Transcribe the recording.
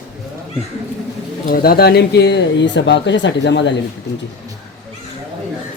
दादा, नेमकी ही सभा कशासाठी जमा झालेली होती तुमची?